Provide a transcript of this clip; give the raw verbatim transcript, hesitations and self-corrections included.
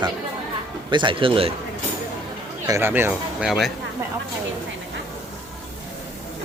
ครับ ไม่ใส่เครื่องเลย ไข่กระทะไม่เอา ไม่เอาไหม ไม่เอาไข่